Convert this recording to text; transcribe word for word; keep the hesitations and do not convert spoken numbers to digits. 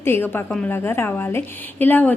తీగ పాకంలాగా రావాలి. ఇలా.